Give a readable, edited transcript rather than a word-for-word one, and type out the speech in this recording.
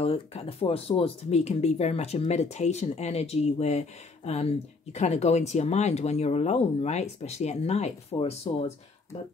The Four of Swords to me can be very much a meditation energy where you kind of go into your mind when you're alone, right? Especially at night, the Four of Swords. But